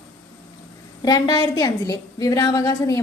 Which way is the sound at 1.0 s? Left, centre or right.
Centre.